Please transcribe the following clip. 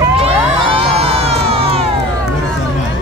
Fuerza Armada.